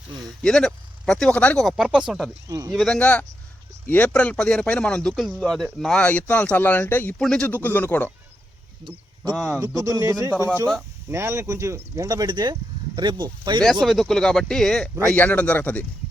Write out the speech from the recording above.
ఏదంటే ప్రతి ఒక్కదానికి ఒక పర్పస్ ఉంటుంది. ఈ విధంగా ఏప్రిల్ 15 పైన మనం దుక్కులు, అదే నా ఇత్తనాలు చల్లాలంటే ఇప్పటి నుంచి దుక్కులు దున్నుకోవడం. దుక్కు దున్నేసి తర్వాత కొంచెం నేలని కొంచెం ఎండబెడితే రేపు వేసవి దుక్కులు కాబట్టి అవి ఎండడం జరుగుతుంది.